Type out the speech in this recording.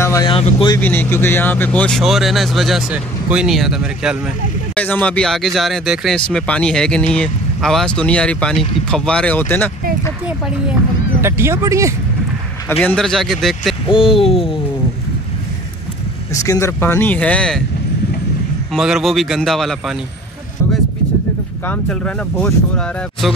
यहाँ पे कोई भी नहीं, क्योंकि यहाँ पे बहुत शोर है ना, इस वजह से कोई नहीं आता मेरे ख्याल में। हम अभी आगे जा रहे हैं, देख रहे हैं इसमें पानी है कि नहीं है। आवाज़ तो नहीं आ रही पानी की, फव्वारे होते ना, टट्टियाँ पड़ी हैं। अभी अंदर जाके देखते हैं। ओ इसके अंदर पानी है, मगर वो भी गंदा वाला पानी। तो गाइस पीछे से तो काम चल रहा है ना, बहुत शोर आ रहा है। सो।